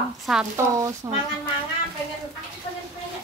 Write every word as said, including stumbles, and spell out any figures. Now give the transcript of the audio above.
Satu. Mangan-mangan pengen, aku pengen.